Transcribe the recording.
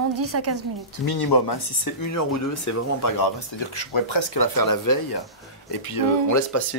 10 à 15 minutes. Minimum, hein. Si c'est une heure ou deux, c'est vraiment pas grave. Hein. C'est-à-dire que je pourrais presque la faire la veille. Et puis on laisse passer.